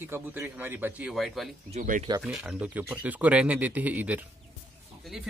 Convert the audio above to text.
कबूतरी हमारी बची है व्हाइट वाली जो बैठी अपने अंडों के ऊपर, तो इसको रहने देते हैं इधर। चलिए।